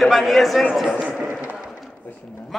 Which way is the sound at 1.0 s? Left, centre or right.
Centre.